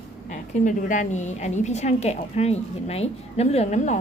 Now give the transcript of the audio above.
ขึ้นมาดูด้านนี้ อันนี้พี่ช่างแกะออกให้เห็นไหมน้ำเหลืองน้ำหนอง